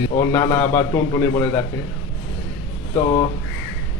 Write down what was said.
ও নানা বা টুনটুনি বলে ডাকে। তো।